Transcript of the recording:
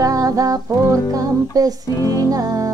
Por campesina.